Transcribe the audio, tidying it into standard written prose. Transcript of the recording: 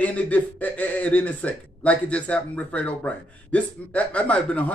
Any second, like it just happened with Fredo Bang. That might have been